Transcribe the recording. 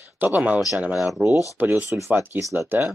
Topaman o'shani, mana rux plyus sulfat kislota.